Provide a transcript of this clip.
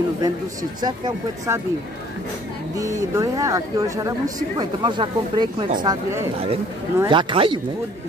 Vendo do sítio. Sabe que é um coentro sadio? De R$2, que hoje era uns 50, mas já comprei coentro sadio. Tá vendo? Não é? Já caiu, né?